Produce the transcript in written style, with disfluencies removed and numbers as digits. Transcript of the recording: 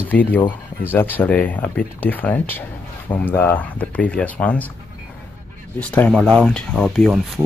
Video is actually a bit different from the previous ones. This time around I'll be on foot.